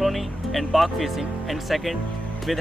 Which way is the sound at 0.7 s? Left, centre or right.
Centre.